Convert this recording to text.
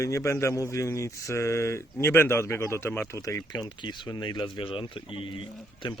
Nie będę mówił nic, nie będę odbiegał do tematu tej piątki słynnej dla zwierząt i tym.